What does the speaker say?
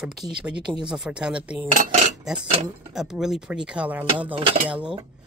For quiche, but you can use them for a ton of things. That's a really pretty color. I love those yellow.